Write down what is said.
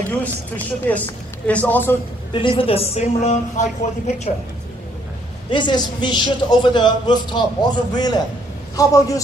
Use to shoot this is also deliver the similar high quality picture. This is we shoot over the rooftop, also brilliant. How about you?